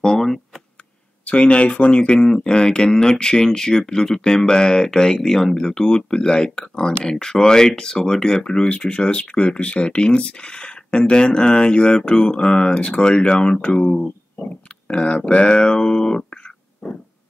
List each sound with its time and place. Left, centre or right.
0.0 s a sound: centre
1.2 s speech: left
14.9 s speech: left